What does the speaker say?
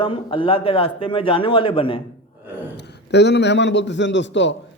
अल्लाह के रास्ते में जाने वाले बने। তো এই জন্য মেহমান বলতেছেন, দোস্ত।